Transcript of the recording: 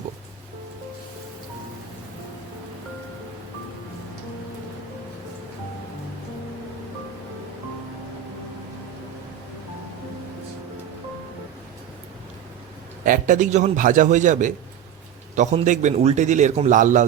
একটা দিক যখন ভাজা হয়ে যাবে তখন দেখবেন উল্টে দিলে এরকম লাল লাল।